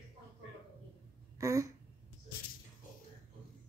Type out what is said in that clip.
Ah.